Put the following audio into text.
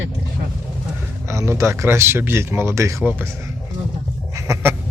Що? А ну так, краще б'їть, молодий хлопець. Ну так.